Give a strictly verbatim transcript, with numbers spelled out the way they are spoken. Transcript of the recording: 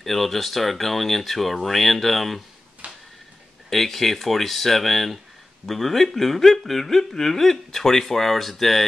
It'll just start going into a random A K forty-seven twenty-four hours a day.